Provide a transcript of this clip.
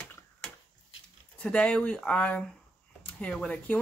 Today we are here with a